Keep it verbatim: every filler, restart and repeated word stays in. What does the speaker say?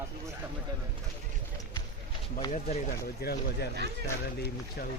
బజార్ జరిగేదంట, వజ్రాల బజార్, ముత్యాలు, ముత్యాలు.